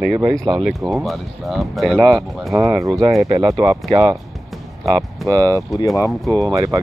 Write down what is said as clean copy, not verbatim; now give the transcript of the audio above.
नैयर भाई, अस्सलाम वालेकुम। पहला हाँ रोज़ा है पहला, तो आप क्या आप पूरी आवाम को हमारे।